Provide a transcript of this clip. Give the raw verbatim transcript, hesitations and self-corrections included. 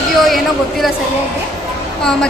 ಇದೆಯೋ ಏನೋ ಗೊತ್ತಿಲ್ಲ ಸರಿಯಾಗಿ. ಆ,.